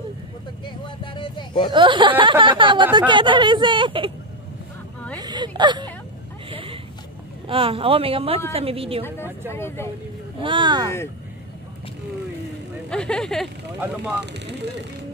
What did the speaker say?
Potong kek tak rezek. Ah, awak ambil gambar, kita ambil video. Ha. Alamak.